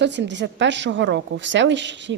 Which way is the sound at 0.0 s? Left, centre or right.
Right.